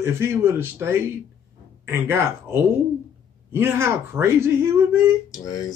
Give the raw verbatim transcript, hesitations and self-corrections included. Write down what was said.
If he would have stayed and got old, you know how crazy he would be?